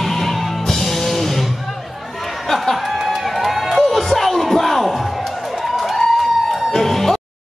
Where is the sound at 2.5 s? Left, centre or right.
Centre.